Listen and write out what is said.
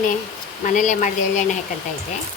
ಮನೆಯಲ್ಲೇ ಮಾಡಿದ ಎಳ್ಳೆಣ್ಣೆ ಹಾಕಂತ ಇದ್ದೆ.